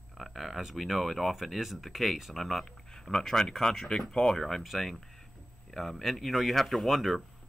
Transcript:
As we know, it often isn't the case, and I'm not trying to contradict Paul here. I'm saying, and you know, you have to wonder.